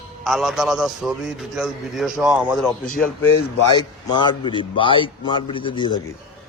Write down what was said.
আলাদা আলাদা ছবি, ডিটেলস ভিডিও সহ আমাদের official page bike mart BD, bike mart বিডিতে দিয়ে থাকি।